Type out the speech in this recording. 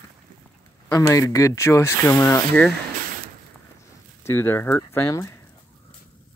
I made a good choice coming out here to the Hurt family.